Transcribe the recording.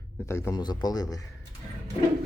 Не так давно запалили.